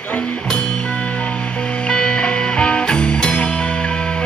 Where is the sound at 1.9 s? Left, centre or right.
Left.